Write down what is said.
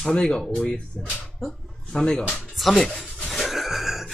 サメが多いっすね。サメが。サメ。